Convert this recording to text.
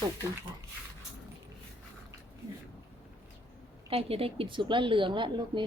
สุกนะคะ ใกล้จะได้กินสุกแล้วเหลืองแล้วลูกนี้